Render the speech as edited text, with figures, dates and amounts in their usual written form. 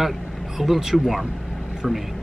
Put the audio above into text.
A little too warm for me.